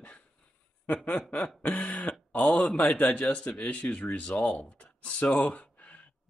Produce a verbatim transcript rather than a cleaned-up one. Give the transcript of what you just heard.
All of my digestive issues resolved. So.